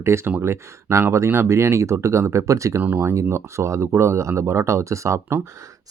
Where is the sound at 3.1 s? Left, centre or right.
Right.